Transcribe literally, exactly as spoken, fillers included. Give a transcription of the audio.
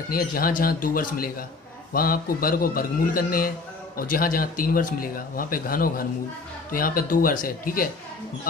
रखनी है, जहाँ जहाँ दो वर्ष मिलेगा वहाँ आपको वर्ग और वर्गमूल करने हैं, और जहाँ जहाँ तीन वर्ष मिलेगा वहाँ पे घन और घनमूल। तो यहाँ पे दो वर्ष है, ठीक है।